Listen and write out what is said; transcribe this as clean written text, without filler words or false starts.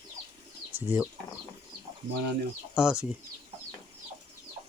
Sige. Mana niyo. Ah, sige.